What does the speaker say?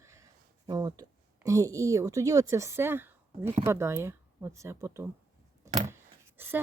От. І тоді оце все відпадає. Оце потім. Все.